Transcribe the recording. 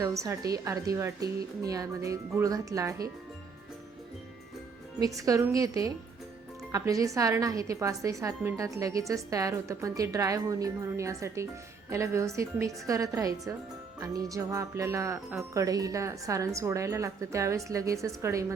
चवसाठी अर्धी वाटी मी यामध्ये गूळ घातला आहे. मिक्स करून घेते. आपले जे सारण आहे ते 5 ते 7 मिनिटात लगेचच तयार होतं, पण ते ड्राय होणे म्हणून यासाठी याला व्यवस्थित मिक्स करत राहायचं. आणि जेव्हा आपल्याला कढईला सारण सोडायला लागतं, त्यावेळेस लगेचच कढईमध्ये.